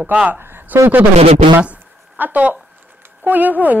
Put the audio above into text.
とか、そういうこともできます。あと、こういうふう